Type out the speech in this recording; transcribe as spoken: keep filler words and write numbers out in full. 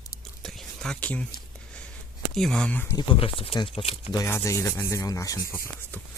Tutaj takim. I mam. I po prostu w ten sposób dojadę, ile będę miał nasion po prostu.